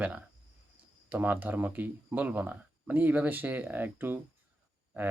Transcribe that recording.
না। তোমার ধর্ম কি? বলবো না। মানে এইভাবে সে একটু।